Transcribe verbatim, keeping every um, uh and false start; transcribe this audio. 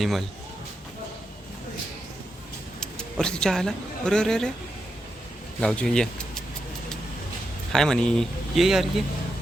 Animal. अरे तिच्या आयला, अरे अरे अरे गावची ये. हाय मनी, ये यार ये.